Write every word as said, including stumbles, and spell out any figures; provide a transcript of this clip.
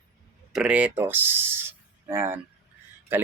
Prietos. Yan.